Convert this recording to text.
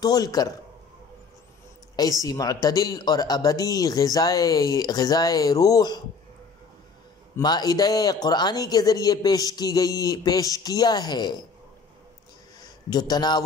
तोल कर ऐसी मुअतदिल और अबदी ग़िज़ाए रूह माइदा कुरानी के ज़रिए पेश किया है, जो तनाव।